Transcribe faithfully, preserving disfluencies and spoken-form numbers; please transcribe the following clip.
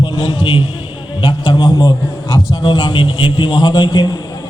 মন্ত্রী ডাক্তার মোহাম্মদ আফসারুল আমিন এমপি মহোদয়কে।